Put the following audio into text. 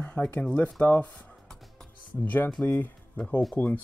I can lift off gently the whole cooling